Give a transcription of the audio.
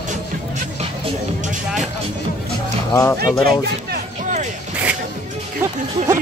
A little.